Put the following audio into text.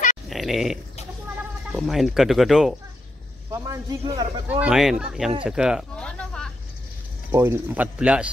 Nah, ini pemain gado-gado main yang jaga poin 14.